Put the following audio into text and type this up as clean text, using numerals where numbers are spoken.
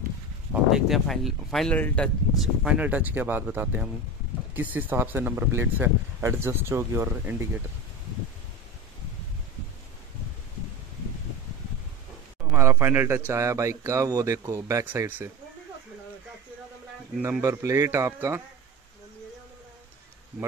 और देखते हैं फाइनल टच के बाद बताते हैं हम किस हिसाब से नंबर प्लेट से एडजस्ट होगी और इंडिकेटर। हमारा फाइनल टच आया बाइक का, वो देखो बैक साइड से नंबर प्लेट आपका।